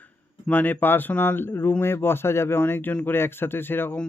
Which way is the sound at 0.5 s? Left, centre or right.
Left.